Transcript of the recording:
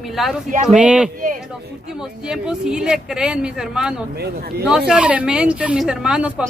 Milagros y prodigios en los últimos tiempos sí le creen, mis hermanos. No se adrementen, mis hermanos, cuando